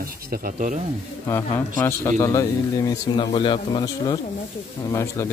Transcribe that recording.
Ikkita qatori. Aha, mana shu qatorlar 50 ming so'mdan bo'lyapti mana shular. Mana shular.